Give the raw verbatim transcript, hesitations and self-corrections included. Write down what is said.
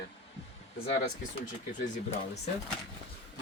Зараз кисульчики вже зібралися.